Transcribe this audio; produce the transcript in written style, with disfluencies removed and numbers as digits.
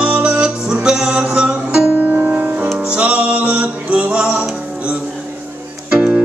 Het verbergen, zal het bewaren.